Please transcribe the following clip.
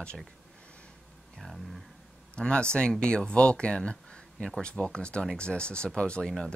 Logic. I'm not saying be a Vulcan. You know, of course, Vulcans don't exist. So supposedly, you know,